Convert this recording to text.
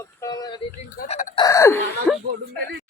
Editing કરું. ગોડું મેલી.